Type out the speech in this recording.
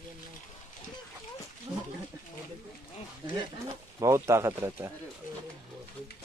बहुत ताकत रहता है।